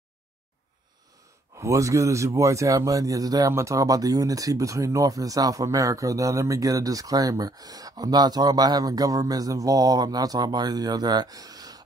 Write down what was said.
What's good? It's your boy Tab Money, and today I'm going to talk about the unity between North and South America. Now, let me get a disclaimer. I'm not talking about having governments involved. I'm not talking about any of that.